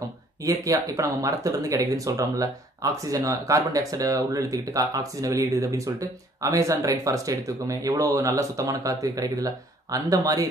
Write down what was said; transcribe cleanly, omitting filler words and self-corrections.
இயற்கையாக இப்போ நம்ம மரத்துலேருந்து கிடைக்குதுன்னு சொல்கிறோம்ல, oxygen carbon tie ஆக்சைடை உள்ள இழுத்துக்கிட்டு ஆக்சிஜனை வெளியிடுது அப்படின்னு சொல்லிட்டு Amazon rain forest எடுத்துக்குமே, எவ்வளோ நல்ல சுத்தமான காற்று கிடைக்குதுல்ல, அந்த மாதிரி.